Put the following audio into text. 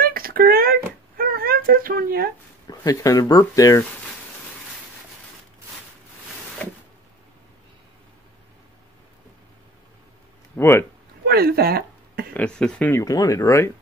Thanks, Greg. I don't have this one yet. I kind of burped there. What? What is that? That's the thing you wanted, right?